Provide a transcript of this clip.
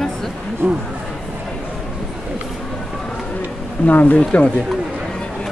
うん。なんで言ってもて。